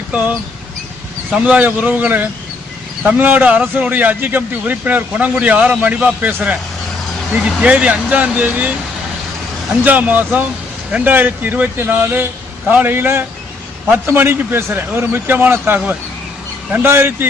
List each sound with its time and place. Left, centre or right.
1.3 s a man's voice: right
9.8 s a man's voice: right